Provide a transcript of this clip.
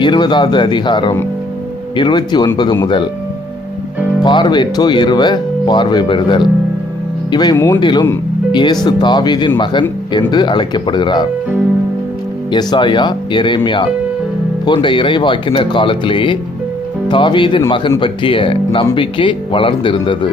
20வது அதிகாரம் 29 முதல். பார்வையற்றோர் இருவர் பார்வை பெறுதல். இவை மூன்றிலும் இயேசு தாவீதின் மகன் என்று அழைக்கப்படுகிறார். எசாயா, எரேமியா போன்ற இறைவாக்கினர் காலத்திலேயே தாவீதின் மகன் பற்றிய நம்பிக்கை வளர்ந்திருந்தது.